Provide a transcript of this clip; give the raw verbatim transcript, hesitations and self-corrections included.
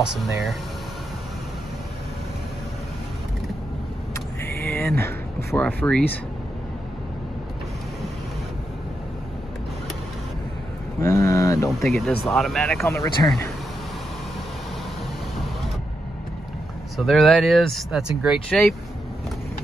Awesome there. And before I freeze, uh, I don't think it does the automatic on the return. So there that is. That's in great shape.